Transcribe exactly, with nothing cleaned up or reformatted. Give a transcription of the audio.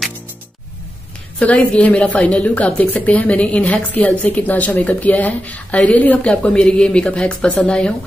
So guys, ये है मेरा फाइनल लुक। आप देख सकते हैं मैंने इन हैक्स की हेल्प से कितना अच्छा मेकअप किया है। I really hope कि आपको मेरे ये मेकअप हैक्स पसंद आए हों।